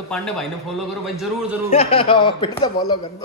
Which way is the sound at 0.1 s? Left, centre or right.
Centre.